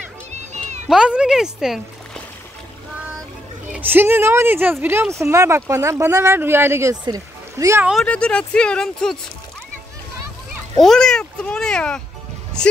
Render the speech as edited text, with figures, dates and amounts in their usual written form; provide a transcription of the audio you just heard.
Vaz mı geçtin? Şimdi ne oynayacağız biliyor musun? Ver bak bana. Bana ver, Rüya ile göstereyim. Rüya orada dur, atıyorum, tut. Oraya attım, oraya.